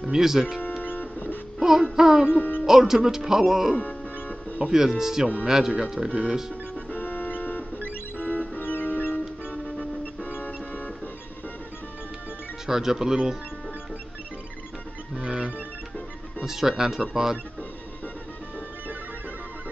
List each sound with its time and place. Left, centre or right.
0.1 s speech: centre
0.8 s music: left
1.6 s speech: centre
2.3 s music: left
2.6 s speech: centre
3.7 s music: left
4.7 s speech: centre
6.5 s music: left
10.4 s music: left
12.6 s speech: centre
15.1 s music: right
16.4 s speech: centre